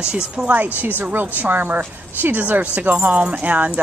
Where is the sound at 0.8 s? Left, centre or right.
Right.